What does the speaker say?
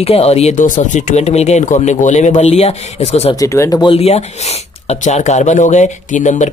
ठीक है, और ये दो सब्स्टिट्यूएंट मिल गए, इनको हमने गोले में भर लिया, इसको सब्स्टिट्यूएंट बोल दिया। अब 4 कार्बन हो गए, 3 नंबर।